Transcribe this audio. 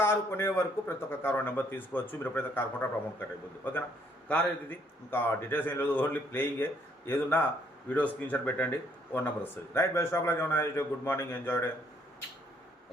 Car కొనే వరకు ప్రతి ఒక్క కారు నెంబర్ తీసుకోవచ్చు. మీరు ఎప్పుడైతే కారు కొంటే అప్పుడు అమౌంట్ కట్ అయిపోతుంది, ఓకేనా? కారు ఇది ఇంకా డీటెయిల్స్ ఏం లేదు, ఓన్లీ ప్లేయింగే. ఏదున్నా video screen shot పెట్టండి, ఫోన్ నెంబర్ వస్తుంది. Right, best of luck. ఏమన్నా good morning, enjoy day.